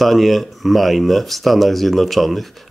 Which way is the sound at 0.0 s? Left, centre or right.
Centre.